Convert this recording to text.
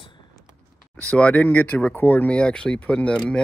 So I didn't get to record me actually putting the